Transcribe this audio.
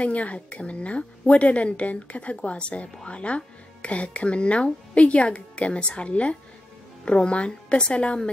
ሕክምና ወደ ለንደን ከተጓዘ በኋላ ከሕክምናው እያገገመ ሳለ ሮማን በሰላም።